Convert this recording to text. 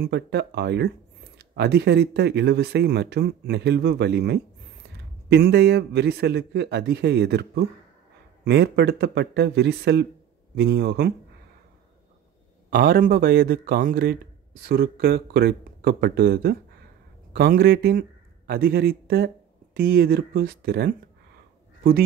மேம்பட்ட ஆயுள், அதிகரித்த இழுவிசை மற்றும் நெகிழ்வு வலிமை, பிந்தைய விரிசலுக்கு அதிக எதிர்ப்பு, மேற்படுத்தப்பட்ட விரிசல் விநியோகம், ஆரம்ப வயது கான்கிரீட் சுருக்க குறைக்கப்பட்டது, கான்கிரீட்டின் அதிகரித்த தீ எதிர்ப்பு திறன், புதிய.